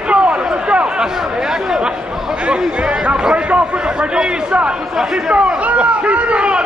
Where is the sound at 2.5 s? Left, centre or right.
Right.